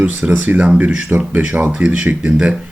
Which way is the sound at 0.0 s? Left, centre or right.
Right.